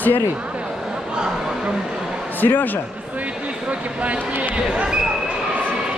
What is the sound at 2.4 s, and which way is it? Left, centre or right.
Speech, left.